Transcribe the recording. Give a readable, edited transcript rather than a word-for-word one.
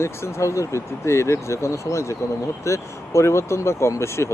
Exchange হাউসের ভিত্তিতে এই রেট যে কোনো সময় যে কোনো মুহূর্তে পরিবর্তন বা কম বেশি।